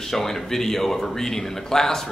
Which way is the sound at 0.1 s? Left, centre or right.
Centre.